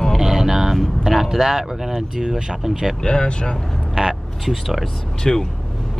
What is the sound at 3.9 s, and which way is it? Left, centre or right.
Speech, centre.